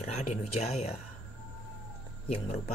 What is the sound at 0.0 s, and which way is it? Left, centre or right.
Speech, left.